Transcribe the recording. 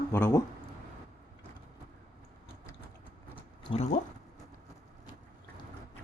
뭐라고? 뭐라고?